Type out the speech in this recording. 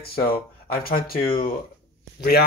So I'm trying to react.